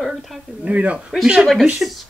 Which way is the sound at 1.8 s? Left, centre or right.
Centre.